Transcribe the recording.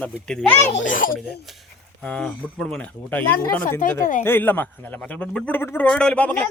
ಬಿಟ್ಟಿದ್ವಿ, ಮರಿ ಹಾಕೊಂಡಿದೆ. ಬಿಟ್ಬಿಡು ಮನೆ ಊಟ, ಈಗ ಊಟನ ತಿಂತದೆ. ಏ ಇಲ್ಲಮ್ಮ, ಹಂಗೆಲ್ಲ ಮಾತಾಡ್ಬಿಟ್ಟು ಬಿಟ್ಬಿಡು ಬಿಟ್ಬಿಡು, ಹೊರಗಡೆ ಬಾಬಾ.